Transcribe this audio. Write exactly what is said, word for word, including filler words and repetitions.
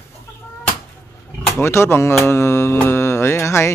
Có cái thớt bằng ấy hay.